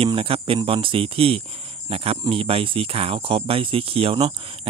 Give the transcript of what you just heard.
นะครับเป็นบอนสีที่นะครับมีใบสีขาวขอบใบสีเขียวเนาะนะ